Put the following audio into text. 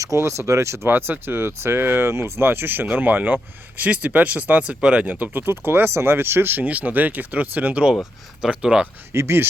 Колеса, до речі, 20, це, ну, значуще, нормально. 6,5 16 передня. Тобто тут колеса навіть ширші, ніж на деяких трьохциліндрових тракторах. І більше.